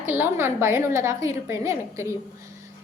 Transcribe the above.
யாருக்கெல்லாம் நான் பயனுள்ளதாக இருப்பேன்னு எனக்கு தெரியும்.